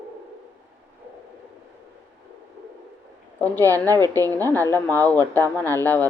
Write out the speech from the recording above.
கொஞ்சம் எண்ணெய் விட்டிங்கன்னா நல்லா மாவு ஒட்டாமல் நல்லா வரும்.